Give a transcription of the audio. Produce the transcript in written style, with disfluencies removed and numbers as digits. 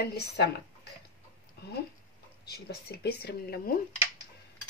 للسمك اهو. شيل بس البذر من الليمون.